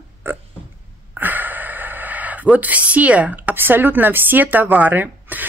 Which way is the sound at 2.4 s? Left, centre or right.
Right.